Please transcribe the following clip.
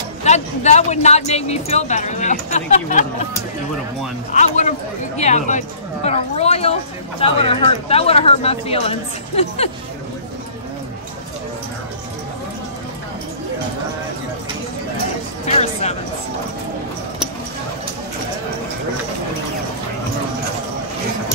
That would not make me feel better, though. I think you would have won. I would have, yeah, but a royal, that would have hurt. That would have hurt my feelings. Pair of sevens.